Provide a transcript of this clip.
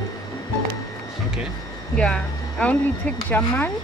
Okay. Yeah, I only take German.